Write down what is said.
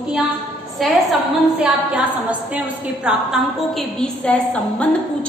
सह संबंध से आप क्या समझते हैं, उसके प्राप्तांकों के बीच सह संबंध पूछा।